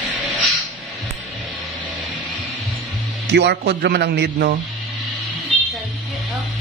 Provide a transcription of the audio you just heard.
QR code raman ang need, no?